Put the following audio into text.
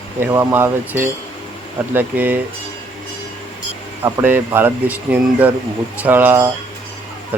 કહેવામાં આવે છે. એટલે કે આપણે ભારત દેશની અંદર મૂછાળા.